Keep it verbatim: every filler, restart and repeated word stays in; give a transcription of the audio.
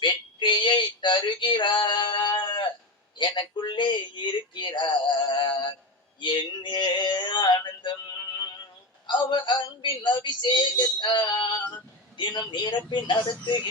வெற்றியை தருகிறார், எனக்குள்ளே இருக்கிறார், என்ன ஆனந்தம். அவர் அன்பின் அபிஷேகத்தால் தினம் நிரப்பி நடத்துகிறார்.